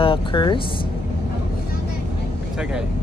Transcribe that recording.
Curse? It's okay.